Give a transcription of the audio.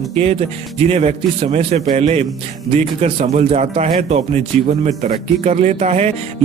संकेत जिन्हें व्यक्ति समय से पहले देखकर संभल जाता है तो अपने जीवन में तरक्की कर लेता है।